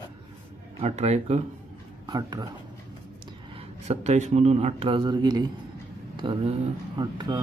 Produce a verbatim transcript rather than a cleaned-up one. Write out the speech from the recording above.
अठरा एक अठरा. सत्तावीसमधून अठरा जर गेले तर अठरा.